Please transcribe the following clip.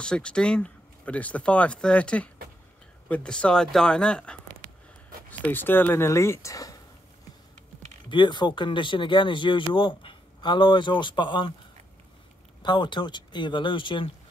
16, but it's the 530 with the side dinette. It's the Sterling Elite. Beautiful condition again as usual. Alloys all spot on. Powertouch Evolution.